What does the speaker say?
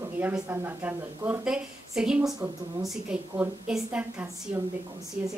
Porque ya me están marcando el corte. Seguimos con tu música y con esta canción de conciencia.